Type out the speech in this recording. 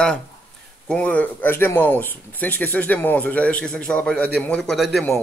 Com as demãos, sem esquecer as demãos, eu já ia esquecendo de falar as demãos e a quantidade de demão.